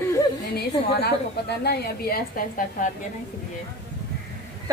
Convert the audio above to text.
नहीं नहीं सुहाना, आपको पता है ना, ये अभी ऐसा ऐसा खाती है ना, इसलिए।